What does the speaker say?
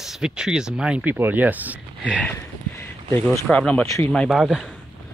Victory is mine, people. Yes. Yeah. There goes crab number 3 in my bag.